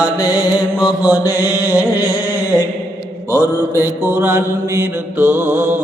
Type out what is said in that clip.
মোহনে পড়বে কোরআন মৃত্যু।